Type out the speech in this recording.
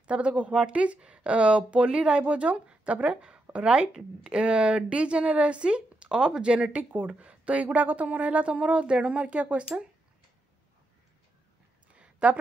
ତାପରେ ଦେଖ, what is polyribosome? ତାପରେ write degeneracy of genetic code. ତ ଏଇଗୁଡ଼ାକ ତୁମର ହେଲା ତୁମର 1.5 ମାର୍କିଆ କ୍ୱେଶ୍ଚନ୍। ତାପରେ।